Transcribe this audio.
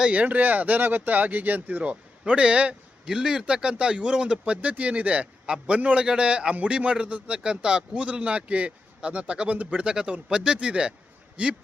ಏನ್ರಿ ಅದೇನಾಗುತ್ತೆ ಹಾಗೀಗೆ ಅಂತಿದ್ರು. ನೋಡಿ, ಇಲ್ಲಿ ಇರ್ತಕ್ಕಂಥ ಇವರ ಒಂದು ಪದ್ಧತಿ ಏನಿದೆ, ಆ ಬನ್ನೊಳಗಡೆ ಆ ಮುಡಿ ಮಾಡಿರ್ತಕ್ಕಂಥ ಕೂದಲನ್ನ ಹಾಕಿ ಅದನ್ನ ತಗೊಬಂದು ಬಿಡ್ತಕ್ಕಂಥ ಒಂದು ಪದ್ಧತಿ ಇದೆ. ಈ.